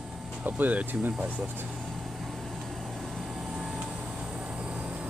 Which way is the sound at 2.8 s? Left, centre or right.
Centre.